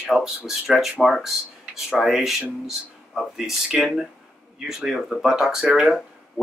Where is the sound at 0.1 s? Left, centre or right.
Centre.